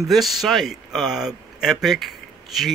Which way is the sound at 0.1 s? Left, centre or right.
Centre.